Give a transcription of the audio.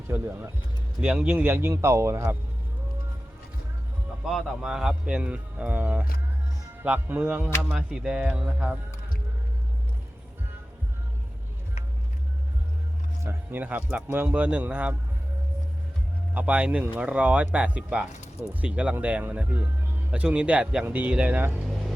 เขียวเหลืองอะเลี้ยงยิ่งเลี้ยงยิ่งโตนะครับ แล้วก็ต่อมาครับเป็น หลักเมืองครับมาสีแดงนะครับ นี่นะครับ หลักเมืองเบอร์1นะครับ เอาไป180 บาทโอ้สีกำลังแดงเลยนะพี่แล้วช่วงนี้แดดอย่างดีเลยนะ